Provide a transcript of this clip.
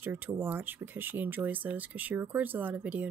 To watch because she enjoys those, because she records a lot of video.